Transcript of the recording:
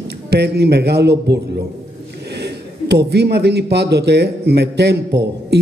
Παίρνει μεγάλο μπούρλο. Το βήμα δίνει πάντοτε με τέμπο.